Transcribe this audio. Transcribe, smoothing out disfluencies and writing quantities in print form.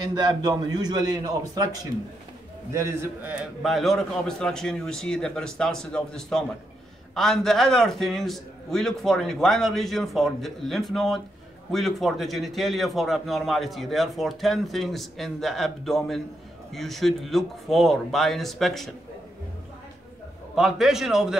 In the abdomen, usually in obstruction. There is pyloric obstruction, you see the peristalsis of the stomach. And the other things, we look for in inguinal region, for the lymph node, we look for the genitalia for abnormality. Therefore, 10 things in the abdomen you should look for by inspection. Palpation of the